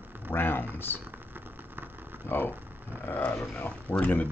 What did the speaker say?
Rounds. Oh, I don't know. We're going to